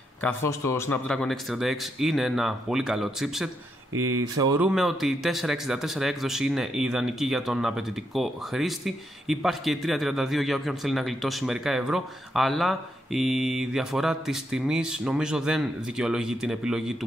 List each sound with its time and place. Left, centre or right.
0.2 s speech: centre